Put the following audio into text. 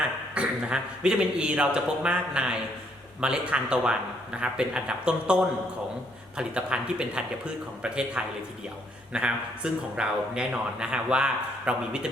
นะฮะวิตามิน E เราจะพบมากในเมล็ดทานตะวันนะฮะเป็นอันดับต้นๆของผลิตภัณฑ์ที่เป็นธัญพืชของประเทศไทยเลยทีเดียวนะฮะซึ่งของเราแน่นอนนะฮะว่าเรามีวิตา